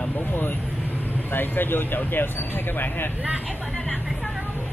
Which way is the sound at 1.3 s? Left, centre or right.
Left.